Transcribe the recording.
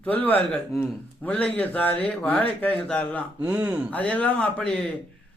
சொல்வார்கள். முள்ளங்கி சாறு, வாழைக்கிழங்கு சாறுலாம். அதெல்லாம் அப்படி.